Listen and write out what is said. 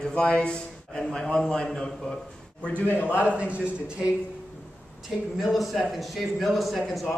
Device and my online notebook. We're doing a lot of things just to take milliseconds, shave milliseconds off.